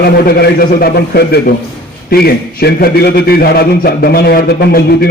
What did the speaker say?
मोठं करायचं असेल तर आपण खत देतो, ठीक आहे. शेणखत दिलं तर ते झाड अजून दमानं वाढतं, पण मजबूतीने.